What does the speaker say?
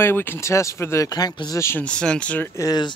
Way we can test for the crank position sensor is